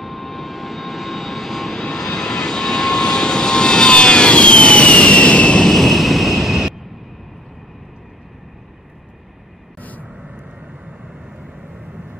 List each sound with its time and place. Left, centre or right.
0.0 s vehicle: centre; by 5.6 s left
5.6 s a sound: centre
9.8 s vehicle: left